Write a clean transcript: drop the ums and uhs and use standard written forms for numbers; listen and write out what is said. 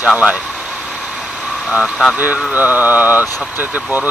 চালায় তাদের সবচাইতে বড়।